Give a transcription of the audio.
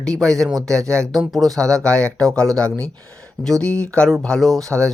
Deep আইজের মধ্যে আছে, একদম পুরো সাদা, গায়ে একটাও কালো দাগ নেই। যদি কারুর ভালো সাদা।